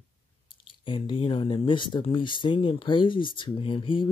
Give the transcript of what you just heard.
And, you know, in the midst of me singing praises to him, he